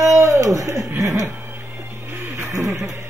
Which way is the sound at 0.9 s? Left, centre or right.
Right.